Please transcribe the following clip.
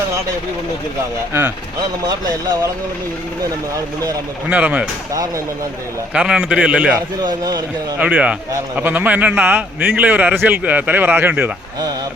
நாட்டை எப்படி கொண்டு வச்சிருக்காங்க. ஆனா நம்ம நாட்டுல எல்லா வளங்களுமே இருந்துமே நம்ம நாடு முன்னேறாம இருக்கு. முன்னேறாம. காரணம் என்னன்னு தெரியல. காரணம் என்ன தெரியல இல்லையா? அரசியல்வாதி தான் நினைக்கிறேன் நான். அப்படியா? காரணம். அப்ப நம்ம என்னன்னா, நீங்களே ஒரு அரசியல் தலைவர் ஆக வேண்டியதுதான்.